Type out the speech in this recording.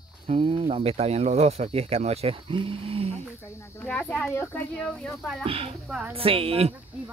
No, hombre, está bien lodoso aquí, es que anoche. Gracias a Dios que llovió para la culpa. Sí.